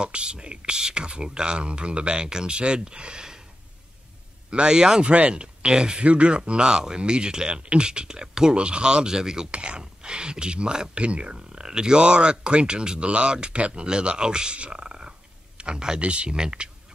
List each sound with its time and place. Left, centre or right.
0.0 s speech: right
4.5 s speech: right